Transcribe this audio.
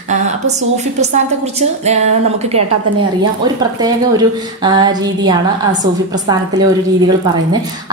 അപ്പോൾ സൂഫി പ്രസ്ഥാനത്തെക്കുറിച്ച് നമുക്ക് കേട്ടാൽ തന്നെ അറിയാം, ഒരു പ്രത്യേക ഒരു രീതിയാണ് ആ സൂഫി പ്രസ്ഥാനത്തിലെ ഒരു രീതികൾ പറയുന്നത്.